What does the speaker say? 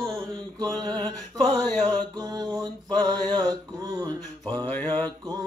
कुन फयकुन फयकुन फयकुन।